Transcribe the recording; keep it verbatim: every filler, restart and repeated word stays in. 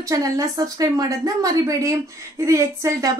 ಚಾನೆಲ್ನ ಸಬ್ಸ್ಕ್ರೈಬ್ ಮಾಡೋದನ್ನ ಮರಿಬೇಡಿ. ಇದು ಎಕ್ಸೆಲ್ ಡಬಲ್.